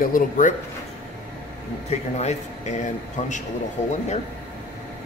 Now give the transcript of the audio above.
A little grip. Take your knife and punch a little hole in here.